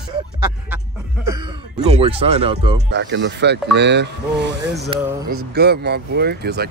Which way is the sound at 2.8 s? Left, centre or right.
Right.